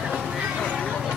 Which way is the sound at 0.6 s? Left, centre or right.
Centre.